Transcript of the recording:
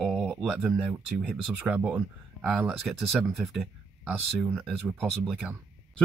or let them know to hit the subscribe button, and let's get to 750 as soon as we possibly can. So